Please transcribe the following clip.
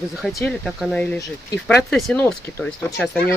Вы захотели, так она и лежит. И в процессе носки, то есть вот сейчас они